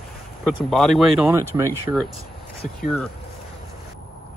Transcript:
Put some body weight on it to make sure it's secure.